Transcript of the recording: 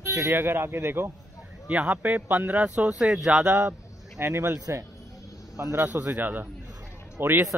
चिड़ियाघर आके देखो, यहाँ पे 1500 से ज़्यादा एनिमल्स हैं, 1500 से ज़्यादा। और ये।